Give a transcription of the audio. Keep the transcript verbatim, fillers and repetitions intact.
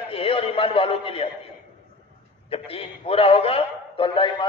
है और ईमान वालों के लिए आती है। जब दीन पूरा होगा तो अल्लाह ईमान।